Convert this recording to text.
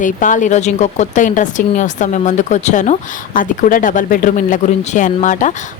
జైపాల్. ఈరోజు ఇంకో కొత్త ఇంట్రెస్టింగ్ న్యూస్తో మేము ముందుకు వచ్చాను. అది కూడా డబల్ బెడ్రూమ్ ఇండ్ల గురించి అన్నమాట.